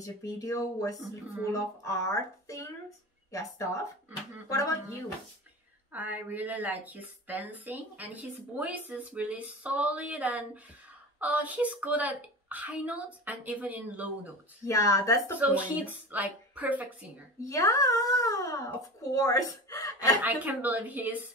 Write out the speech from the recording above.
Video was full of art things, yeah, stuff. What about you? I really like his dancing and his voice is really solid and he's good at high notes and even in low notes. Yeah, that's the point. So he's like perfect singer. Yeah, of course. And I can't believe he's